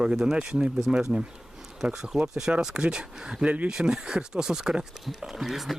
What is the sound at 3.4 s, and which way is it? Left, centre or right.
Speech, right.